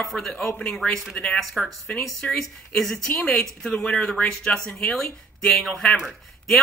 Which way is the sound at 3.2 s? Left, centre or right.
Centre.